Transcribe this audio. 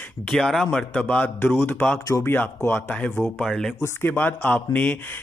11 मरतबा दरूद पाक जो भी आपको आता है वो पढ़ लें। उसके बाद आपने